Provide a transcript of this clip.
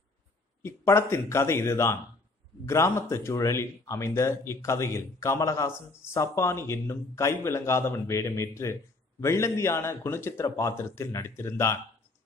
இப்படத்தின் கதை இதுதான். கிராமத்து சூழலில் அமைந்த இக்கதையில் கமலஹாசன் சப்பானி என்னும் கைவிளங்காதவன் வேடமேற்று வெள்ளந்தியான குணச்சித்திர பாத்திரத்தில் நடித்திருந்தார்.